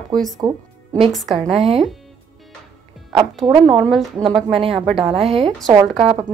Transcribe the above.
आपको इसको मिक्स करना है। अब थोड़ा नॉर्मल नमक मैंने यहाँ पर डाला है। सॉल्ट का आप अपने